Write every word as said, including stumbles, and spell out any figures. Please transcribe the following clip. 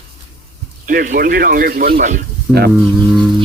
เลขบนพี่น้องเลขบนบัด ครับ อืม